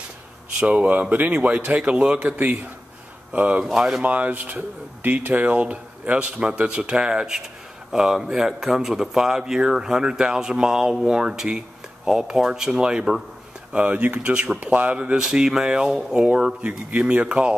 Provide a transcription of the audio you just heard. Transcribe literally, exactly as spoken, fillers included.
So, uh, but anyway, take a look at the uh, itemized, detailed estimate that's attached. Um, it comes with a five-year, hundred thousand mile warranty, all parts and labor. Uh, you could just reply to this email, or you could give me a call.